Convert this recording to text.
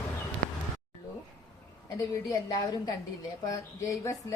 എന്റെ വീഡിയോ എല്ലാവരും കണ്ടില്ലേ? അപ്പൊ ജൈവ.